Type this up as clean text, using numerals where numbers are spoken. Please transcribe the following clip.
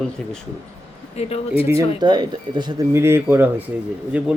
থেকে শুরু। এটা হচ্ছে এই ডিজাইনটা এটার সাথে মিলিয়ে করা হয়েছে। এই যে ওই যে।